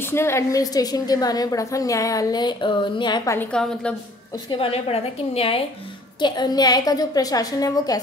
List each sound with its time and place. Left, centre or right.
0.0 s a woman's voice: centre
4.5 s a woman's voice: left